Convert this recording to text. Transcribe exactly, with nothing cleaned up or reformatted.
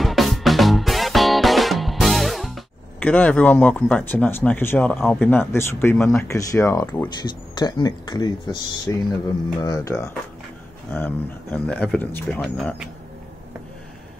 G'day everyone, welcome back to Nat's Knacker's Yard. I'll be Nat. This will be my Knacker's Yard, which is technically the scene of a murder, um, and the evidence behind that.